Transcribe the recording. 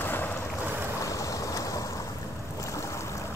(no speech)